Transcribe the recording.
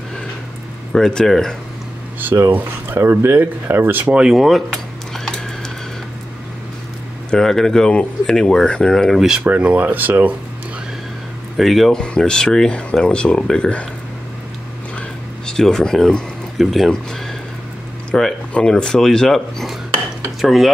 Right there. So however big, however small you want, they're not going to go anywhere. They're not going to be spreading a lot. So there you go. There's three. That one's a little bigger. Steal from him. Give it to him. All right, I'm going to fill these up, throw them in the